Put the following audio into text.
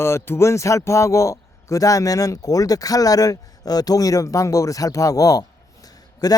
두 번 살포하고 그 다음에는 골드 칼라를 동일한 방법으로 살포하고, 그